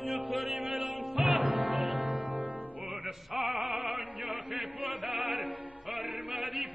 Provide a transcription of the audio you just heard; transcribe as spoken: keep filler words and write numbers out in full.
Che rivela un fatto, un sogno che può dar forma di.